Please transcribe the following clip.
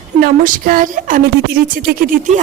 নমস্কার, আমি দিতির ইচ্ছে থেকে দিতি।